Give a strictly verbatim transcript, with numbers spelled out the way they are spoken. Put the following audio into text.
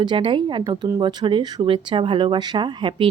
জানাই আর নতুন বছরের শুভেচ্ছা, ভালোবাসা, হ্যাপি।